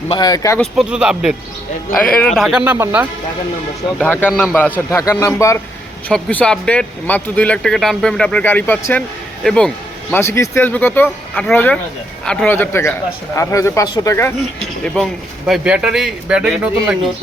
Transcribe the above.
কাগজপত্র তো আপডেট। এটা ঢাকার নাম্বার না? ঢাকার নাম্বার সব। ঢাকার নাম্বার। আচ্ছা, ঢাকার নাম্বার, সব কিছু আপডেট। মাত্র 2 লাখ টাকা ডাউন পেমেন্ট আপনার গাড়ি পাচ্ছেন এবং মাসিক কিস্তি আসবে কত? 18,000, 18,000 টাকা, 18,500 টাকা। এবং ভাই, ব্যাটারি নতুন নাকি?